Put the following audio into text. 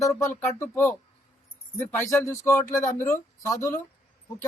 రూపాయలు కట్టుపో. మీరు పైసలు తీసుకోవట్లేదా మీరు సాధువులు?